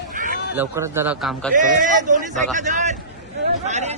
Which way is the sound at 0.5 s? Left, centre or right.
Centre.